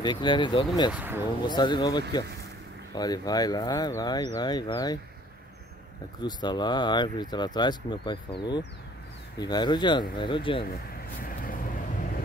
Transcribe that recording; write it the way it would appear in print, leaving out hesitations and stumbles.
Vê que ele é redondo mesmo. Vou mostrar de novo aqui, ó. Olha, ele vai lá, vai, vai, vai. A cruz tá lá, a árvore tá lá atrás, como meu pai falou. E vai rodeando, vai rodeando.